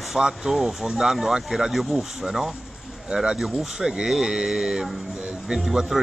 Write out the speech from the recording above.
Fatto fondando anche Radio Puff, no? Radio Puff che 24 ore.